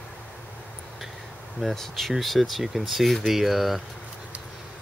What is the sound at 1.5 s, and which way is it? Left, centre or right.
Speech, centre.